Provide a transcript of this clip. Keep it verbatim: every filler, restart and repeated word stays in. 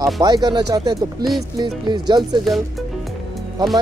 आप बाय करना चाहते हैं तो please please please जल्द से जल्द हमारे।